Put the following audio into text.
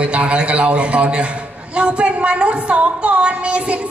ไม่ต่างอะไรกับเราหรอกตอนเนี้ย เราเป็นมนุษย์สองกรมีสิน